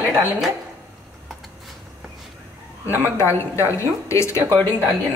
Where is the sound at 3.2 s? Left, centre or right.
Left.